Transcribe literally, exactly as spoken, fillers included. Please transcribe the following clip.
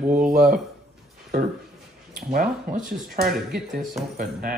We'll, uh, or, well, let's just try to get this open now.